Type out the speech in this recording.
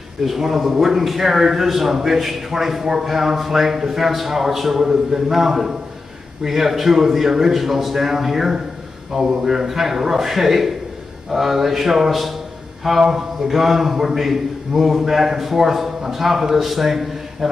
Is one of the wooden carriages on which a 24-pound flank defense howitzer would have been mounted. We have two of the originals down here, although they're in kind of rough shape. They show us how the gun would be moved back and forth on top of this thing, and